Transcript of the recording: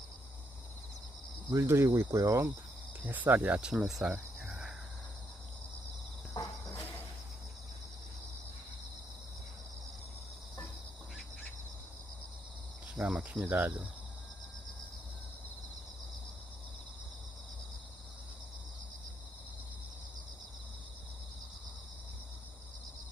물들이고 있고요. 햇살이 아침 햇살. 기가 막힙니다. 아주.